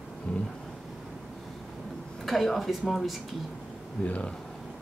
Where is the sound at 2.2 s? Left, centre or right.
Centre.